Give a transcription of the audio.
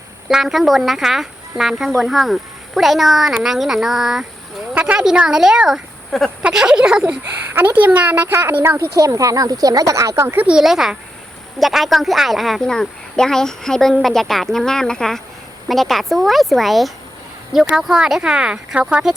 ลานข้างบนนะคะ ลานข้างบนห้อง ผู้ใดนอนน่ะนั่งอยู่น่ะนอทักทายพี่น้องหน่อยเร็ว ทักทายพี่น้อง อันนี้ทีมงานนะคะ อันนี้น้องพี่เข้มค่ะน้องพี่เข้มแล้วอยากอายกล้องคือพี่เลยค่ะ อยากอายกล้องคืออายเหรอค่ะพี่น้อง เดี๋ยวให้เบิ้งบรรยากาศงามๆนะคะ บรรยากาศสวยๆอยู่เขาคอเด้อค่ะ เขาคอเพชร